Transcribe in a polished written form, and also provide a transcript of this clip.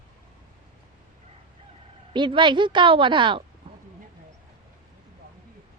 ปิดไว้คือเก่าบ่เฒ่า